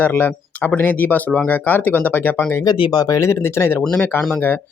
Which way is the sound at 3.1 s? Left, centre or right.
Left.